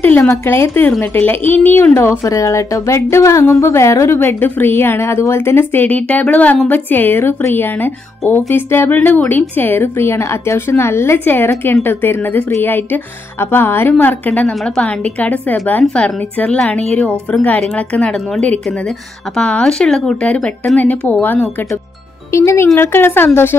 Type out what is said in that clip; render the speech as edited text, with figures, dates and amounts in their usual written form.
മക്കളെ, തീർന്നിട്ടില്ല, ഇനിയുണ്ട് ഓഫറുകൾ കേട്ടോ. ബെഡ് വാങ്ങുമ്പോൾ വേറൊരു ബെഡ് ഫ്രീ ആണ്. അതുപോലെ തന്നെ സ്റ്റഡി ടേബിൾ വാങ്ങുമ്പോൾ ചെയർ ഫ്രീ ആണ്. ഓഫീസ് ടേബിളിന്റെ കൂടിയും ചെയർ ഫ്രീ ആണ്. അത്യാവശ്യം നല്ല ചെയറൊക്കെയാണ് കേട്ടോ തരുന്നത് ഫ്രീ ആയിട്ട്. അപ്പോൾ ആരും മറക്കണ്ട, നമ്മളെ പാണ്ടിക്കാട് സെബാൻ ഫർണിച്ചറിലാണ് ഈ ഒരു ഓഫറും കാര്യങ്ങളൊക്കെ നടന്നുകൊണ്ടിരിക്കുന്നത്. അപ്പോൾ ആവശ്യമുള്ള കൂട്ടുകാർ പെട്ടെന്ന് തന്നെ പോവാൻ നോക്കട്ടോ. പിന്നെ നിങ്ങൾക്കുള്ള സന്തോഷം.